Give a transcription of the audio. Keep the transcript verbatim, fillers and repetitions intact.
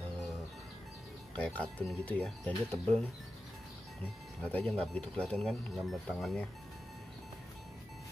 Kayak kartun gitu ya, dan dia tebel nih. Nih, lihat aja nggak begitu kelihatan kan gambar tangannya.